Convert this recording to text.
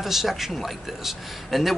A section like this. And there